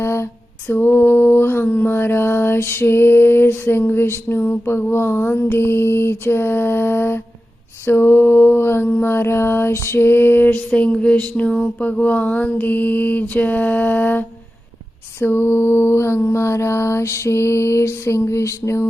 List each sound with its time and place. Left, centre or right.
0.0 s lullaby: left
0.7 s mantra: left
10.7 s a sound: centre
11.8 s mantra: left